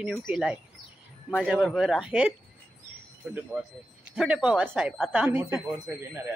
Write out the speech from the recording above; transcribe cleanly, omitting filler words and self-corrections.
Continue केला आहे. माझ्याबरोबर आहेत छोटे पवार साहेब. छोटे पवार साहेब. आता आम्ही मोठे पवार साहेब येणार आहे.